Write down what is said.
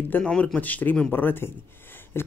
جدا، عمرك ما تشتريه من بره تاني.